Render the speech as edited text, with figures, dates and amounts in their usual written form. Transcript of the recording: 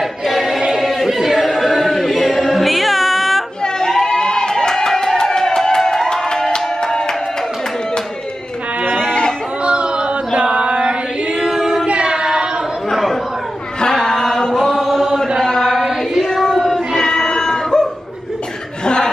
Leah. How old are you now? How old are you now?